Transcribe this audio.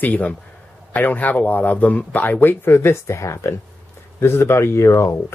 See them. I don't have a lot of them, but I wait for this to happen. This is about a year old.